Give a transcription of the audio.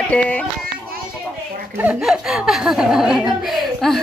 Deh.